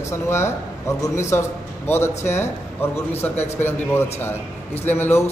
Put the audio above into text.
हुआ है और गुरमीत सर बहुत अच्छे हैं और गुरमीत सर का एक्सपीरियंस भी बहुत अच्छा है, इसलिए मैं लोग।